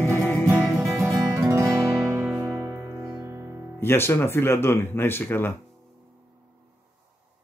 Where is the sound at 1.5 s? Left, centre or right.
Right.